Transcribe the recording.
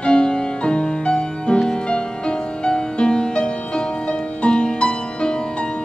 (no speech)